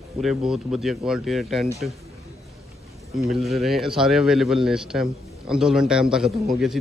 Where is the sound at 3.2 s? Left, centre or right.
Centre.